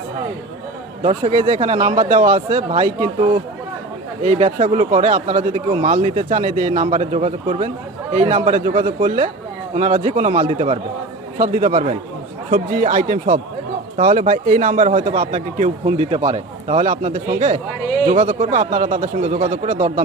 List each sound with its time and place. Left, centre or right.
1.0 s a man's voice: centre